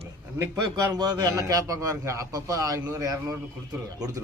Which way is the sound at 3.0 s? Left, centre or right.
Right.